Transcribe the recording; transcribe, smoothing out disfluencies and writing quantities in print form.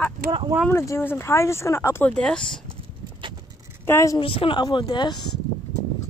What I'm gonna do is I'm probably just gonna upload this. Guys, I'm just gonna upload this.